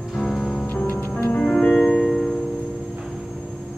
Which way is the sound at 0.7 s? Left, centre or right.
Left.